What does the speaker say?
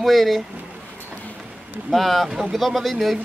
Mwĩrĩ na ũngĩthoma thĩinĩ wa.